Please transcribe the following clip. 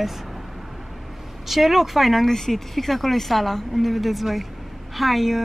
Ce loc fain am găsit! Fix acolo e sala, unde vedeți voi. Hai,